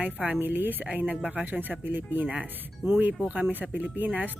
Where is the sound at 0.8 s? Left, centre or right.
Right.